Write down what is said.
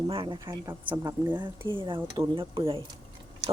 มากนะคะสำหรับเนื้อที่เราตุ๋นแล้วเปื่อย